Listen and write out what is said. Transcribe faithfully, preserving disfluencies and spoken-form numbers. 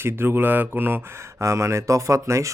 ছিদ্রগুলা কোনো মানে তফাৎ নাই।